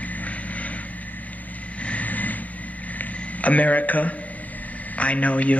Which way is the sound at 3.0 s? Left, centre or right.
Left.